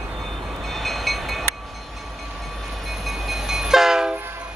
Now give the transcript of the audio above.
(no speech)